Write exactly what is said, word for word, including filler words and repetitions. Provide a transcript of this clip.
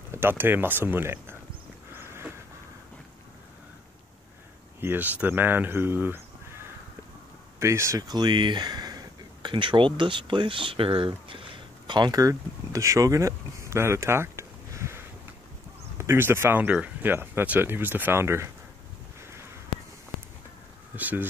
Date Masamune. He is the man who basically controlled this place, or conquered the shogunate that attacked. He was the founder. Yeah, that's it. He was the founder. This is